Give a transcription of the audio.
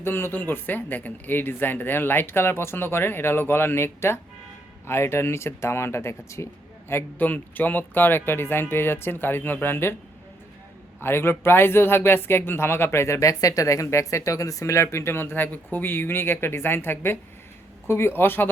একদম নতুন করছে। দেখেন এই ডিজাইনটা, দেখেন লাইট কালার পছন্দ করেন, এটা হলো গলার নেকটা, আর এটার নিচের দামানটা দেখাচ্ছি। একদম চমৎকার একটা ডিজাইন পেয়ে যাচ্ছেন কারিজমা ব্র্যান্ডের। আর এগুলোর প্রাইসও থাকবে আজকে একদম ধামাকা প্রাইস। আর ব্যাক সাইডটা দেখেন, ব্যাক সাইডটাও কিন্তু সিমিলার প্রিন্টের মধ্যে থাকবে, খুবই ইউনিক একটা ডিজাইন থাকবে, খুবই অসাধারণ।